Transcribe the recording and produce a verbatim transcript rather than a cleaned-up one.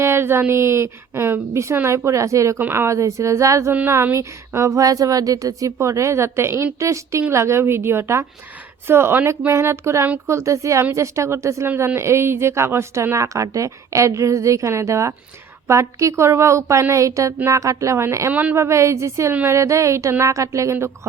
জানি বিছানায় পড়ে আছে এরকম আওয়াজ হয়েছিল, যার জন্য আমি ভয়েস ওভার দিতেছি পরে, যাতে ইন্টারেস্টিং লাগে ভিডিওটা। সো অনেক মেহনত করে আমি খুলতেছি। আমি চেষ্টা করতেছিলাম যেন এই যে কাগজটা না কাটে, অ্যাড্রেস যেখানে দেওয়া, বাট কি করবা উপায় নাই, এইটা না কাটলে হয় না। এমনভাবে এই যে সেল মেরে দেয়, এইটা না কাটলে কিন্তু।